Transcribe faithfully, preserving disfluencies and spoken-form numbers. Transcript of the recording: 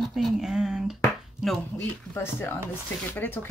Thing and no, we busted on this ticket, but it's okay.